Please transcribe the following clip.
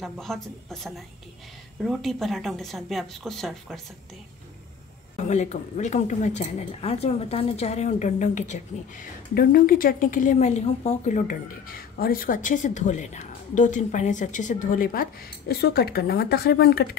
बहुत पसंद आएगी। रोटी पराठों के साथ भी आप इसको सर्व कर सकते हैं। अस्सलाम, welcome to my channel. आज मैं बताने जा रही हूँ डंडों की चटनी। डंडों की चटनी के लिए मैं ली हूँ 1.25 किलो डंडे और इसको अच्छे से धो लेना। 2-3 पानी से अच्छे से धो ले बाद इसको कट करना। मैं तकरीबन कट।